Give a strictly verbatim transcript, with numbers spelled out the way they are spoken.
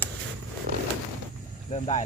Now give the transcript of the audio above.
เริ่มได้